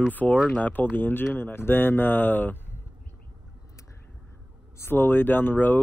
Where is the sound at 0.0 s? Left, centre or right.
Left.